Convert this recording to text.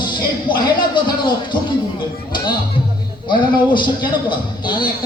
এই পহেলা কথাটার অর্থ কি গুরুদেব? পহেলা নববর্ষ কেন করা হয়? তার একটা।